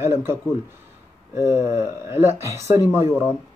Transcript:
العالم ككل على أحسن ما يرام.